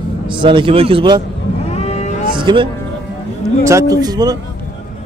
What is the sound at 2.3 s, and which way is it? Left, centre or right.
Music, right.